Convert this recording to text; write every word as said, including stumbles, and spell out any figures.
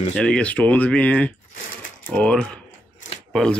यानी कि स्टोन्स भी हैं और पर्ल्स।